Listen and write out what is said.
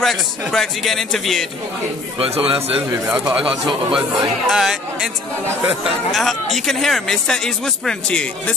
Rex, you're getting interviewed. But someone has to interview me. I can't talk for both of you. You can hear him. He's whispering to you.